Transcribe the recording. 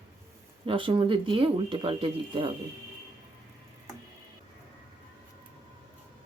রসের মধ্যে দিয়ে উল্টে পাল্টে দিতে হবে।